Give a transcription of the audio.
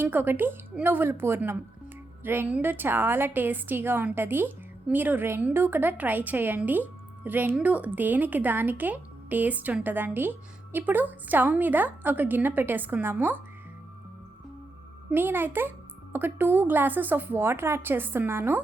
ఇంకొకటి నువ్వుల పూర్ణం. రెండు చాలా టేస్టీగా ఉంటుంది. మీరు రెండు కూడా ట్రై చేయండి. రెండు దేనికి దానికే టేస్ట్ ఉంటుందండి. ఇప్పుడు స్టవ్ మీద ఒక గిన్నె పెట్టేసుకుందాము. నేనైతే ఒక 2 glasses of water add చేస్తున్నాను.